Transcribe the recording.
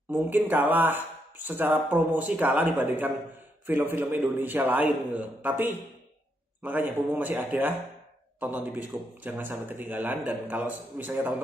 Mungkin kalah secara promosi, kalah dibandingkan film-film Indonesia lain gitu. Tapi makanya mumpung masih ada, tonton di bioskop, jangan sampai ketinggalan. Dan kalau misalnya teman-teman